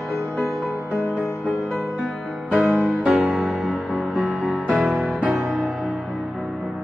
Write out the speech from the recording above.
(no speech)